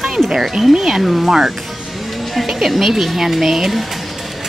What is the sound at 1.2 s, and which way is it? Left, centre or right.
Speech, centre.